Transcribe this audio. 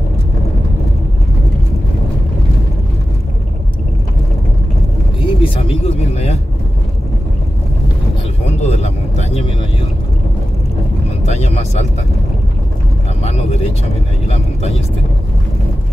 Y mis amigos, miren allá, al fondo de la montaña, miren ahí, la montaña más alta, a mano derecha, miren ahí la montaña.